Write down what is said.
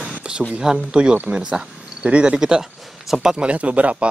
Pesugihan tuyul pemirsa. Jadi tadi kita sempat melihat beberapa.